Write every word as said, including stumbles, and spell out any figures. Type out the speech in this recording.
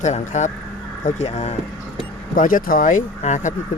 ถอยหลังครับเข้าเกียร์ R ก่อนจะถอย R ครับพี่